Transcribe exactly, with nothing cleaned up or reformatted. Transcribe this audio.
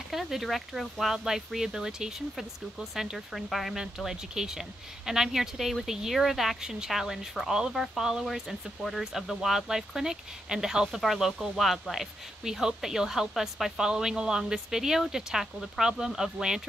The Director of Wildlife Rehabilitation for the Schuylkill Center for Environmental Education, and I'm here today with a Year of Action challenge for all of our followers and supporters of the Wildlife Clinic and the health of our local wildlife. We hope that you'll help us by following along this video to tackle the problem of lantern.